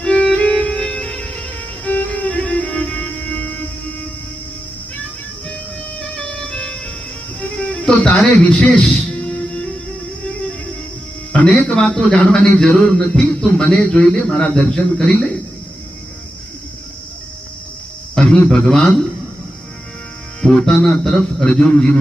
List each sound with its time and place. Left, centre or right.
0.0 s music: left
6.0 s music: centre
11.3 s speech: left
18.1 s a man's voice: centre
20.4 s speech: centre
21.7 s a man's voice: centre